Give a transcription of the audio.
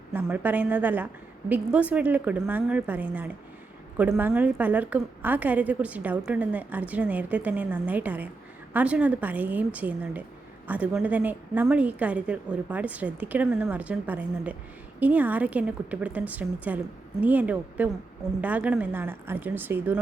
നമ്മൾ പറയുന്നതല്ല, big boss വീട്ടിലെ കുടുംബാംഗങ്ങൾ പറയുന്നതാണ്. കുടുംബാംഗങ്ങളിൽ പലർക്കും ആ കാര്യത്തെക്കുറിച്ച് ഡൗട്ടുണ്ടെന്ന് അർജുന് നേരത്തെ തന്നെ നന്നായിട്ടറിയാം. അർജുൻ അത് പറയുകയും ചെയ്യുന്നുണ്ട്. അതുകൊണ്ട് തന്നെ നമ്മൾ ഈ കാര്യത്തിൽ ഒരുപാട് ശ്രദ്ധിക്കണമെന്നും അർജുൻ പറയുന്നുണ്ട്. ഇനി ആരൊക്കെ എന്നെ കുറ്റപ്പെടുത്താൻ ശ്രമിച്ചാലും നീ എന്റെ ഒപ്പം ഉണ്ടാകണമെന്നാണ് അർജുൻ ശ്രീതുവിനോട്.